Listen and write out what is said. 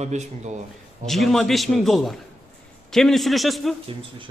25 000 доллар. 25 000 доллар. Кемини сүйлөшөсүзбү? Кемин.